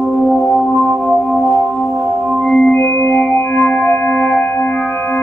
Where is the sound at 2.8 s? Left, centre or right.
Left.